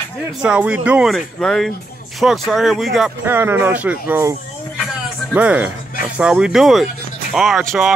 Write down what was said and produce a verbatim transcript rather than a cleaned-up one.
That's how we doing it, man. Trucks out here, we got pounding our shit, so man, that's how we do it. All right, y'all.